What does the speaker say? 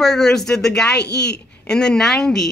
Burgers did the guy eat in the 90s?